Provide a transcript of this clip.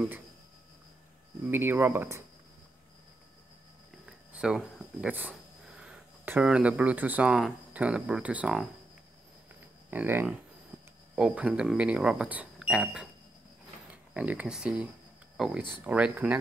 Mini robot. So let's turn the Bluetooth on, and then open the MiniRobot app, and you can see, oh, it's already connected.